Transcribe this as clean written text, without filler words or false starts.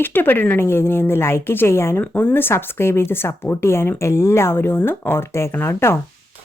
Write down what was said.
ഇഷ്ടപ്പെട്ടിട്ടുണ്ടെങ്കിൽ ഇതിനെ ഒന്ന് ലൈക്ക് ചെയ്യാനും ഒന്ന് സബ്സ്ക്രൈബ് ചെയ്ത് സപ്പോർട്ട് ചെയ്യാനും എല്ലാവരും ഒന്ന് ഓർത്തേക്കണം കേട്ടോ.